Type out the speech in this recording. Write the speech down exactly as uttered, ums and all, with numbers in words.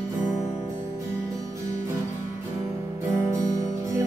(no speech)